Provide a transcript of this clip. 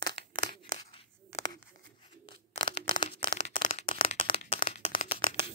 (no speech)